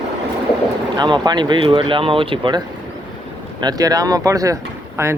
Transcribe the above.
આમાં પાણી ભર્યું એટલે આમાં ઓછી પડે ને અત્યારે આમાં પડશે. અહીંયા.